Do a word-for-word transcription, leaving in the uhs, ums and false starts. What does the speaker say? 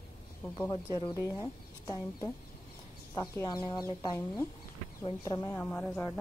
वो बहुत ज़रूरी है इस टाइम पे, ताकि आने वाले टाइम में विंटर में हमारा गार्डन।